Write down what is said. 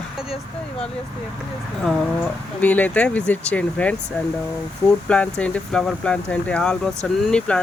చేస్తే ఇవాళ చేస్తే ఎప్పుడు చేస్తే? వీలైతే విజిట్ చేయండి friends. And fruit plants ఏంటి, ఫ్లవర్ ప్లాంట్స్ ఏంటి, ఆల్మోస్ట్ అన్ని ప్లాంట్స్.